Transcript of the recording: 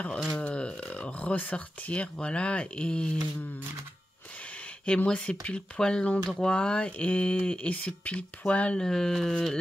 Ressortir, voilà. Et moi, c'est pile poil l'endroit et c'est pile poil.